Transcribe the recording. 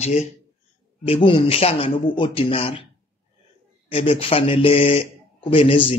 Nje bekungumhlangano obu-ordinary ebekufanele kube nezinto.